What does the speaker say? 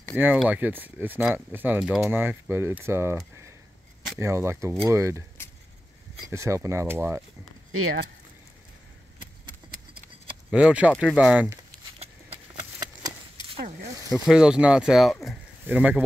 You know, like it's not a dull knife, but it's you know, like the wood is helping out a lot. Yeah. But it'll chop through vine. There we go. It'll clear those knots out. It'll make a